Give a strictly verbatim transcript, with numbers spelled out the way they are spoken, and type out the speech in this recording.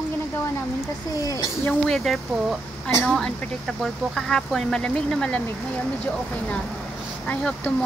Ang ginagawa namin kasi yung weather po, ano, unpredictable po. Kahapon, malamig na malamig. Ngayon, medyo okay na. I hope tomorrow.